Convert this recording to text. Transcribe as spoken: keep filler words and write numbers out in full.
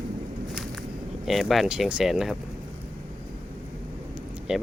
แอร์บ้านเชียงแสนนะครับ